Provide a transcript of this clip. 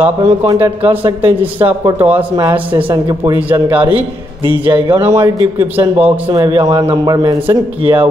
आप हमें कांटेक्ट कर सकते हैं, जिससे आपको toss match session की पूरी जानकारी दी जाएगी। और हमारे डिस्क्रिप्शन बॉक्स में भी हमारा नंबर मेंशन किया।